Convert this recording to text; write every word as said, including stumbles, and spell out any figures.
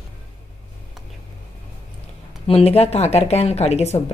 ముందుగా కాకరకాయలను కడిగి శుభ్రం.